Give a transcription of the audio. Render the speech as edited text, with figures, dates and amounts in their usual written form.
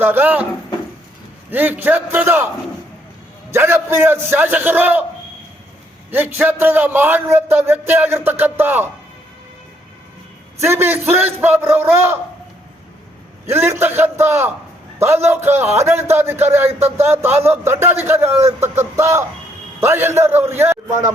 ಈ ಕ್ಷೇತ್ರದ ಜನಪ್ರಿಯ ಶಾಸಕರು, ಈ ಕ್ಷೇತ್ರದ ಮಹಾನ್ವಿತ ವ್ಯಕ್ತಿಯಾಗಿರ್ತಕ್ಕಂಥ ಸಿ.ಬಿ. ಸುರೇಶ್ ಬಾಬುರವರು ಇಲ್ಲಿರ್ತಕ್ಕಂಥ ತಾಲೂಕು ಆಡಳಿತಾಧಿಕಾರಿ ಆಗಿರ್ತಕ್ಕಂಥ, ತಾಲೂಕು ದಂಡಾಧಿಕಾರಿ ಆಗಿರ್ತಕ್ಕಂಥ ತಹಶೀಲ್ದಾರ್ ಅವರಿಗೆ ನಿರ್ಮಾಣ.